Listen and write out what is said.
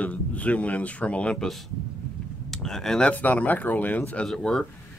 Zoom lens from Olympus. And that's not a macro lens, as it were.